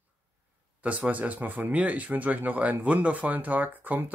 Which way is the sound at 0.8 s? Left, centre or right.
Right.